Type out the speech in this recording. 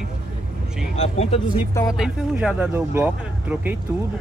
Sim. A ponta dos nipples tava até enferrujada do bloco. Troquei tudo.